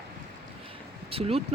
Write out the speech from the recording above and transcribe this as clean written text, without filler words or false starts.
Абсолютно.